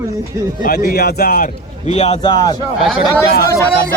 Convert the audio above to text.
2000, 2000, 2200 টাকা।